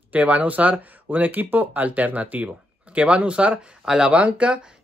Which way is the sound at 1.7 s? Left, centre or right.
Right.